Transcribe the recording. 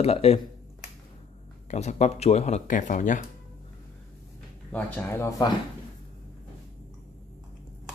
Rất là êm. Cảm giác bắp chuối hoặc là kẹp vào nhá. Loa trái, loa phải.